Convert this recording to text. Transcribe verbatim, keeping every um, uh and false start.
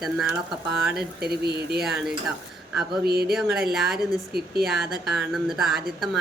മറ്റന്നാളൊക്കെ പാടെടുത്തൊരു video ആണ് കേട്ടോ. അപ്പോൾ വീഡിയോ നിങ്ങളെല്ലാവരും ഒന്ന് സ്കിപ്പ് ചെയ്യാതെ കാണണം. എന്നിട്ട് ആദ്യത്തെ.